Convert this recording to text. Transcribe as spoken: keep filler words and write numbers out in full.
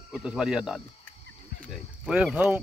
Outras variedades. Muito bem. Pois vamos.